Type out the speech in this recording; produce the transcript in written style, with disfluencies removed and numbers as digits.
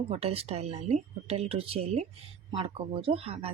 Hotel ಸ್ಟೈಲ್ನಲ್ಲಿ, hotel ರುಚಿಯಲ್ಲಿ ಮಾಡ್ಕೋಬೋದು. ಹಾಗಾದರೆ.